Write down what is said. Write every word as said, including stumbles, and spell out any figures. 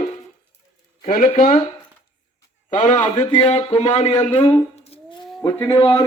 కనుక తన అద్వితీయ కుమారుని యందు పుట్టినవారు.